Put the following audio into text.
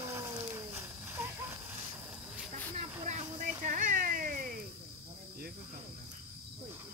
सपना पुरा हुँदैछ है।